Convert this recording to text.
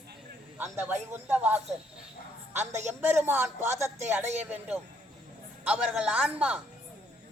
அந்த வைகுந்த வாசன் அந்த எம்பெருமான் பாதத்தை அடைய வேண்டும். அவர்கள் ஆன்மா.